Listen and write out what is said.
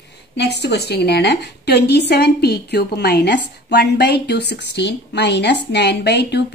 Next question ഇങ്ങനെയാണ്: 27 p cube minus 1 by 2 16 minus 9 by 2.